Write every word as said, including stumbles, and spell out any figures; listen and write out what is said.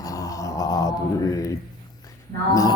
불.